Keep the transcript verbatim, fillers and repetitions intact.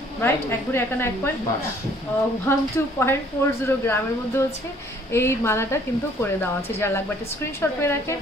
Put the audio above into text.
Right? এক ভরি এক আনা এক point one two point four zero গ্রামের মধ্যে হচ্ছে এই মালাটা কিন্তু করে দেওয়া আছে। যার লাগবে একটা স্ক্রিনশট পেয়ে রাখেন।